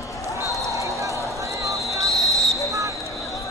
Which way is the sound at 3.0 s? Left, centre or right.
Left.